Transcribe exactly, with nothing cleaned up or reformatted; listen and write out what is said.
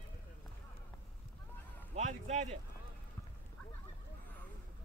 Владик сзади.